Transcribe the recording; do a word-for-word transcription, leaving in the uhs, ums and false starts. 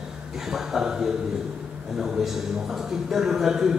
كيحط واحد الطلب ديالو ديال انه بغى يشري النقط وكيدار le calcul.